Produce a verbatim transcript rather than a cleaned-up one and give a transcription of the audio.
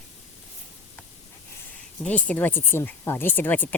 двісті двадцять сім, а, двісті двадцять три.